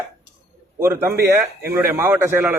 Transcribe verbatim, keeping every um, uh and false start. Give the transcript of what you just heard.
ஒரு தம்பியை எங்களுடைய மாவட்ட செயலாளர்.